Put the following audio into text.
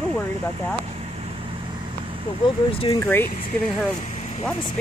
Worried about that. But Wilbur's doing great. He's giving her a lot of space.